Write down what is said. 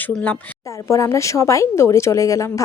শুনলাম। তারপর আমরা সবাই দৌড়ে চলে গেলাম।